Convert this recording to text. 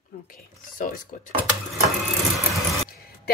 Okay, so ist gut. Der